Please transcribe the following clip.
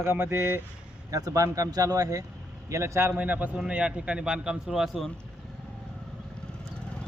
भागामध्ये याचं बांधकाम चालू आहे. गेल्या 4 महिन्यापासून या ठिकाणी बांधकाम सुरू असून.